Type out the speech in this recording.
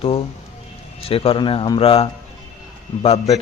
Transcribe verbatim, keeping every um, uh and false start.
তো সে কারণে আমরা বাপ।